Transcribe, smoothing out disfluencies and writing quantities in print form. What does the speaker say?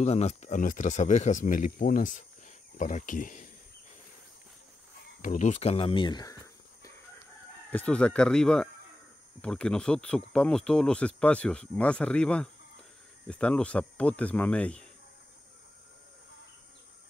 Ayudan a nuestras abejas meliponas para que produzcan la miel. Estos de acá arriba, porque nosotros ocupamos todos los espacios. Más arriba están los zapotes mamey.